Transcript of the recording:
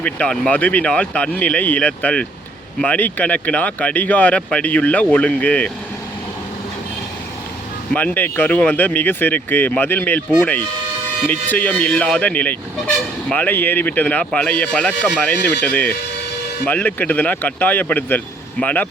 விட்டான், மதுவினால் தன்னிலை இழத்தல். மணிக்கணக்குனா கடிகாரப்படியுள்ள ஒழுங்கு. மண்டை கருவம் வந்து மிகு செருக்கு. மதில் மேல் பூனை, நிச்சயம் இல்லாத நிலை. மலை ஏறிவிட்டதுன்னா பழைய பழக்கம் மறைந்து விட்டது. மல்லு கட்டுதுன்னா கட்டாயப்படுத்துதல். மன.